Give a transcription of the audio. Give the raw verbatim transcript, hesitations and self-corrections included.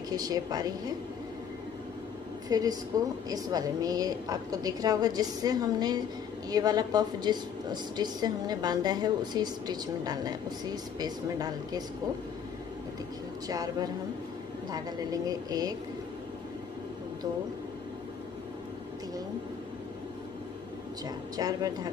देखिए शेप आ रही है। फिर इसको इस वाले में, ये आपको दिख रहा होगा जिससे हमने ये वाला पफ जिस स्टिच से हमने बांधा है उसी स्टिच में डालना है, उसी स्पेस में डाल के इसको देखिए चार बार हम धागा ले लेंगे, एक दो तीन चार, चार बार धागा।